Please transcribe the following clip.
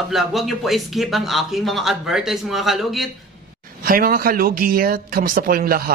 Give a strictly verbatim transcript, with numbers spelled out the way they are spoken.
Vlog. Huwag niyo po skip ang aking mga advertise, mga kalugit. Hi mga kalugit! Kamusta po yung lahat?